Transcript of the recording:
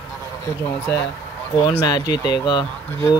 कि जो सा कौन मैच जीतेगा वो।